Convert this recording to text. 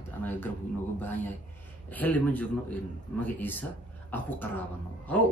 Anaga garabku inooga baahan yahay. Xilli ma joogno magaciisa aan ku qaraabano.